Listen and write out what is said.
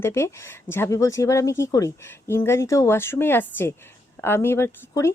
পেয়ে ঝাঁপি বলছে, এবার আমি কি করি? ইনগাদি তো ওয়াশরুমেই আসছে, আমি এবার কি করি?